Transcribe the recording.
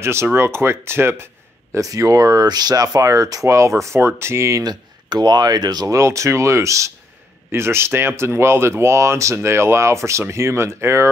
Just a real quick tip, if your Saphire 12 or 14 glide is a little too loose, these are stamped and welded wands and they allow for some human error.